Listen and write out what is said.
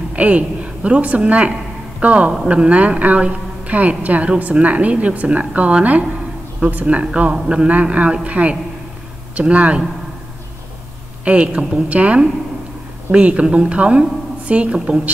A រូបសំណាកកតំណាងឲ្យខេត្តចារូបសំណាកនេះរូបសំណាកកណារូបសំណាកកតំណាងឲ្យខេត្តចម្លើយ A កំពង់ចាម B កំពង់ធំ C កំពង់